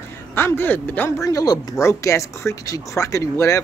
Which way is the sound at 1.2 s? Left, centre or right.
Left.